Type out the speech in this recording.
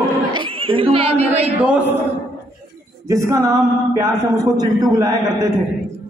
चिंटू लाल मेरा एक दोस्त जिसका नाम प्यार से हम उसको चिंटू बुलाया करते थे।